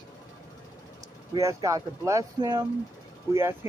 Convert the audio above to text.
We ask God to bless them. We ask